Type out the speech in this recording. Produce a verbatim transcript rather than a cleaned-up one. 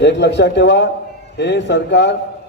एक लक्षात ठेवा, हे सरकार.